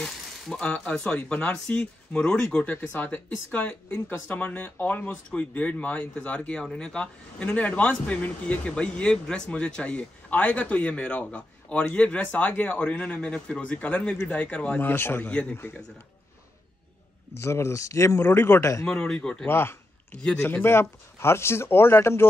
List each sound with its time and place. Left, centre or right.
0.0 s a man's voice: centre
14.9 s a man's voice: left
17.4 s speech: left
18.9 s speech: centre
19.4 s a sound: left
20.3 s speech: left